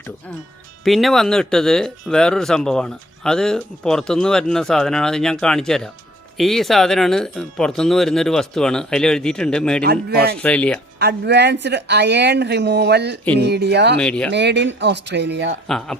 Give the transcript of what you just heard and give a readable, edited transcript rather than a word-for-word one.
പിന്നെ വന്നിട്ടത് വേറൊരു സംഭവമാണ്. അത് പുറത്തുനിന്ന് വരുന്ന സാധനമാണ്. അത് ഞാൻ കാണിച്ചു തരാം. ഈ സാധനമാണ് പുറത്തുനിന്ന് വരുന്നൊരു വസ്തുവാണ്. അതിൽ എഴുതിയിട്ടുണ്ട് made in Australia. Advanced iron removal media. Media. Made in Australia. ആ.